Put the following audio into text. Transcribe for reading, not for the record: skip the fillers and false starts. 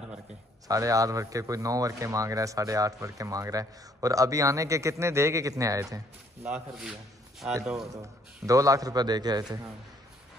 8.5 वर्के, कोई 9 वर्के मांग रहा है, 8.5 वर्के मांग रहा है। और अभी आने के कितने दे के कितने आए थे? लाख रुपया। 2 लाख रुपया दे के आए थे। हाँ।